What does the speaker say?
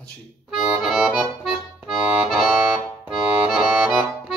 Znači.